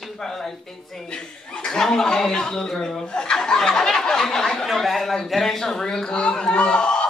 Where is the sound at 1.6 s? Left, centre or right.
Centre.